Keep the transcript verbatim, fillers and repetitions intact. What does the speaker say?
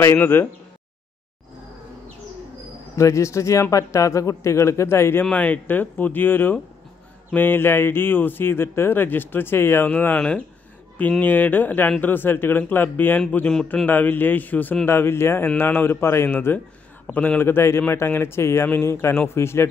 പറയുന്നത്. രജിസ്റ്റർ ചെയ്യാൻ പറ്റാത്ത കുട്ടികൾക്ക് ധൈര്യമായിട്ട് പുതിയൊരു mail I D use ചെയ്തിട്ട് രജിസ്റ്റർ ചെയ്യാവുന്നതാണ്. പിന്നീട് രണ്ട് റിസൾട്ടുകളും ക്ലബ് ചെയ്യാൻ ബുദ്ധിമുട്ടുണ്ടാവില്ല, ഇഷ്യൂസ് ഉണ്ടാവില്ല എന്നാണ് അവർ പറയുന്നത്. അപ്പോൾ നിങ്ങൾക്ക് ധൈര്യമായിട്ട് അങ്ങനെ ചെയ്യാം ഇനി, കാരണം ഒഫീഷ്യലായിട്ട്.